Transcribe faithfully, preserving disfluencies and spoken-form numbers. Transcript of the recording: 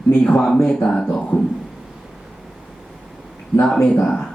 มีความเมตตาต่อคุณ ณเมตตา